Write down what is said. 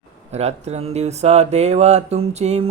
रात्रंदिवसा देवा तुमची.